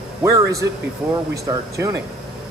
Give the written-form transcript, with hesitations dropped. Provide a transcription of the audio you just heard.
Where is it before we start tuning?